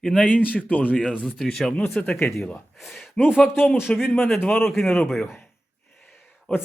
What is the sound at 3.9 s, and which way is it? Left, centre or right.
Speech, left.